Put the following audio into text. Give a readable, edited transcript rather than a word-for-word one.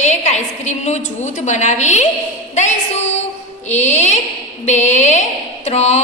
એક આઈસ્ક્રીમનું જૂથ બનાવી દઈશું. 1, 2, 3.